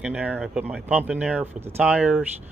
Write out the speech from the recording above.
In there, I put my pump in there for the tires.